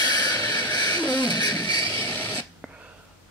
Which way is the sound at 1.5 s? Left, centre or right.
Left.